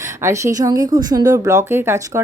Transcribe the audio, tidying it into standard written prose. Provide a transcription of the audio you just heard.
আর সেই সঙ্গে খুব সুন্দর ব্লকের কাজ করা।